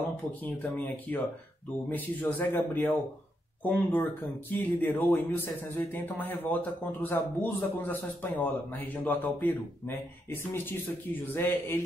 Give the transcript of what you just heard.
Um pouquinho também aqui, ó, do mestiço José Gabriel Condorcanqui liderou em 1780 uma revolta contra os abusos da colonização espanhola na região do atual Peru, né? Esse mestiço aqui, José, ele